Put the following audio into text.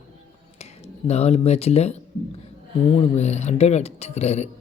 4 மேட்ச்சில் 3 100 அடிச்சுக்கிறாரு.